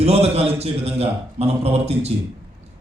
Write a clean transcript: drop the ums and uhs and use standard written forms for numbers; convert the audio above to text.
తిలోదకాలు ఇచ్చే విధంగా మనం ప్రవర్తించి.